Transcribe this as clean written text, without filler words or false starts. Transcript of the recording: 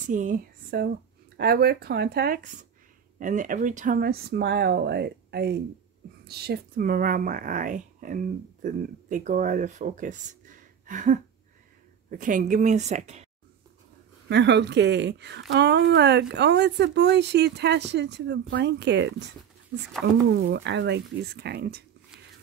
See, so I wear contacts, and every time I smile, I shift them around my eye, and then they go out of focus. Okay, give me a sec. Okay. Oh, look. Oh, it's a boy. She attached it to the blanket. Oh, I like these kind.